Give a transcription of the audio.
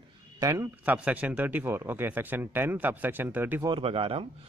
10 subsection 34. Okay, section 10 subsection 34 പ്രകാരം.